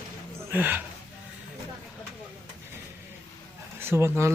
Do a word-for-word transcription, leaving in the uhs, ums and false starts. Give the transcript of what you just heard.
সুবহানাল্লাহ।